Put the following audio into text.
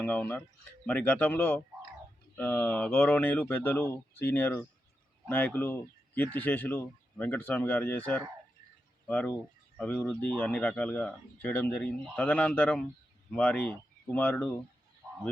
ఉన్నారు. మరి గతంలో గౌరవనీయులు పెద్దలు సీనియర్ నాయకులు కీర్తిశేషులు వెంకటస్వామి గారు చేశారు. వారు అభివృద్ధి అన్ని రకాలుగా చేయడం జరిగింది. తదనంతరం వారి కుమారుడు.